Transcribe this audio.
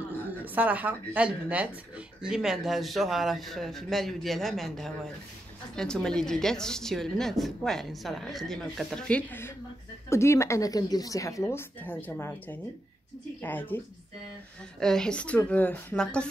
صراحة البنات اللي ما عندها الجوهرة في الماريو ديالها ما عندها والو. هانتوما اللي ديدات شتيو البنات واعرين صراحة، خديمه بكترفيل. وديما أنا كندير فتيحه في الوسط. ها نتوما عاوتاني عادي، حيت الثوب ناقص.